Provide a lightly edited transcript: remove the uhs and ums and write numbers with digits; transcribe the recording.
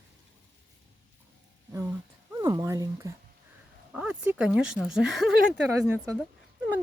От. Воно маленьке. А ці, звісно, вже, гляньте, різниця, да? Ну,